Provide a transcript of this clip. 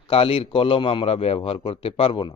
কালির কলম আমরা ব্যবহার করতে পারবো না।